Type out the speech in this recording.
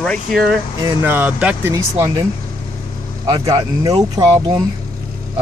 Right here in Beckton, East London, I've got no problem.